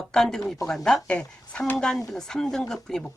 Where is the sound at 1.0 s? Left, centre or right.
Left.